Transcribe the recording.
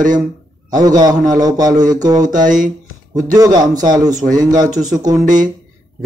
అవగాహన లోపాలు ఎక్కువవుతాయి. ఉద్యోగ అంశాలు స్వయంగా చూసుకోండి.